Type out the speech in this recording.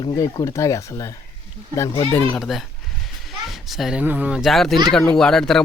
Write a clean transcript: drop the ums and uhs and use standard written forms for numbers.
ఇంకా ఎక్కువ తాగే అసలు దానికి వద్దని కడదా. సరే, జాగ్రత్త, ఇంటికాడ నువ్వు ఆడాడు.